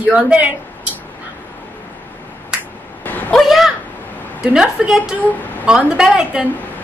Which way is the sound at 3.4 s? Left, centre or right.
Centre.